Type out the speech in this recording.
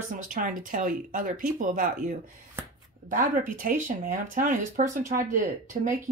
Was trying to tell you other people about you. Bad reputation, man. I'm telling you, this person tried to make